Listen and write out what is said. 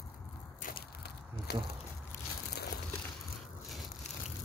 Ito.